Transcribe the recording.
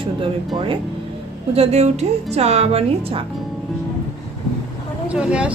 শুধু আমি পরে পূজা দিয়ে উঠে চা বানিয়ে চা খাবো। চলে।